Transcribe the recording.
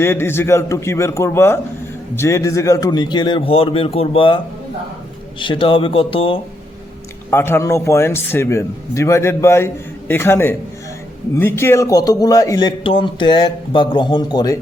Z is equal to কী বের করবা? Z is equal to নিকেলের ভর বের করবা, সেটা হবে কত? 58.7 ডিভাইডেড বাই এখানে নিকেল কতগুলা ইলেকট্রন ত্যাগ বা গ্রহণ করে।